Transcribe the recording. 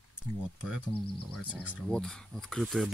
Вот, поэтому давайте их сравним. Вот открытые.